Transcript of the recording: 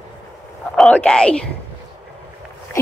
Okay.